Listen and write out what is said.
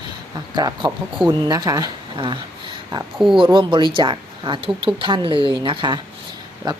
กราบขอบพระคุณนะคะ ผู้ร่วมบริจาคทุกท่านเลยนะคะ แล้ว